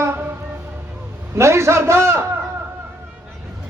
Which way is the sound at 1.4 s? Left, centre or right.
Right.